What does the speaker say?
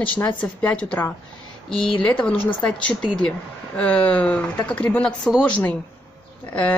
Начинается в 5 утра. И для этого нужно встать в 4. Так как ребенок сложный,